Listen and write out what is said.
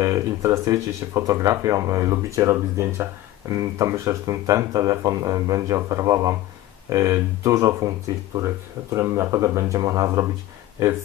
Interesujecie się fotografią, lubicie robić zdjęcia, to myślę, że ten telefon będzie oferował Wam dużo funkcji, którym naprawdę będzie można zrobić.